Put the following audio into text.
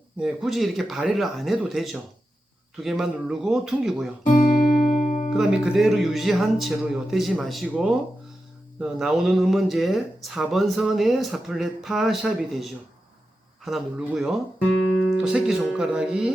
네, 굳이 이렇게 발휘를 안 해도 되죠. 두 개만 누르고 퉁기고요. 그 다음에 그대로 유지한 채로요. 떼지 마시고 나오는 음은 이제 4번 선에 4플랫 파 샵이 되죠. 하나 누르고요. 또 새끼손가락이